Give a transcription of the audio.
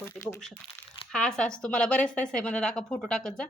होते, बघू शकता. हा असा असतो. मला बरेच ताई साहेब म्हणतात, आका फोटो टाकत जा.